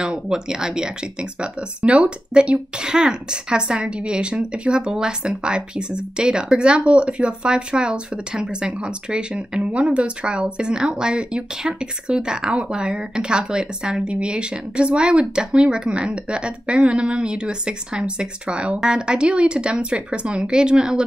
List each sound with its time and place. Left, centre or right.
0.0 s speech: centre